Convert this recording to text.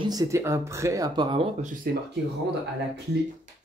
C'était un prêt apparemment parce que c'est marqué rendre à la clé.